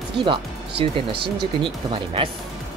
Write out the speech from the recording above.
次は終点の新宿に停まります。